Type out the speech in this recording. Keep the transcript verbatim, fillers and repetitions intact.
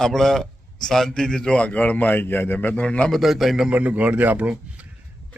આપણા શાંતિથી જો આ ઘરમાં આવી ગયા છે. મેં તમને ના બતાવ્યું, ત્રણ નંબરનું ઘર છે આપણું.